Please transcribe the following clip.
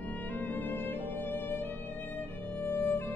(no speech)